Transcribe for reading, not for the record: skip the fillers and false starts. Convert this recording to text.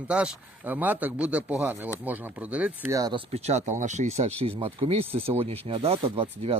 Маток буде поганий. От можна продивитися, я розпечатав на 66 маткомісць, це сьогоднішня дата, 29.